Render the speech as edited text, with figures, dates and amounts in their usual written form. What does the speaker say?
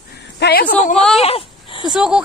Kaya Susuko. Susuko.